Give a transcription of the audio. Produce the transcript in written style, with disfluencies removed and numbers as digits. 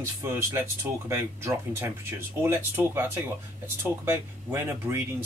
First, let's talk about dropping temperatures, or let's talk about, I'll tell you what, let's talk about when a breeding